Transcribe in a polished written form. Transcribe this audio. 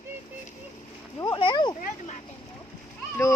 ยุเร็ว ดู